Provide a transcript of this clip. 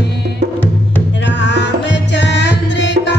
रामचंद्र का।